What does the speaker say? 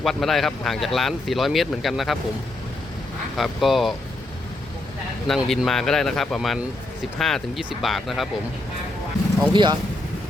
วัดมาได้ครับห่างจากร้าน 400 เมตรเหมือนกันนะครับผม ครับก็ นั่งวินมาก็ได้นะครับ ประมาณ 15-20 บาทนะครับผม ของพี่เหรอ?